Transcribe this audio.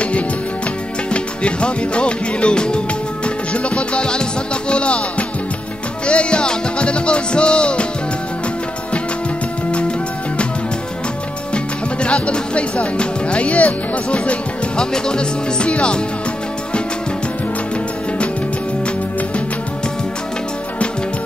Déjame tranquilo. جل قدال على سانتا بولا. يا عبد القادر القنصل محمد العاقل الفيصل عيال مزوزي حميد وناس المسيرة.